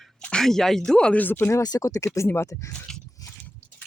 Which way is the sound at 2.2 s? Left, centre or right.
Left.